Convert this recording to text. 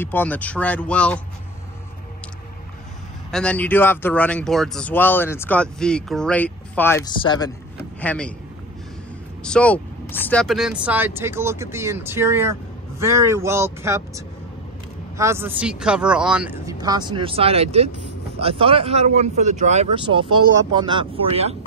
Keep on the tread well. And then you do have the running boards as well, and it's got the great 5.7 Hemi. So stepping inside, take a look at the interior. Very well kept. Has the seat cover on the passenger side. I thought it had one for the driver, so I'll follow up on that for you.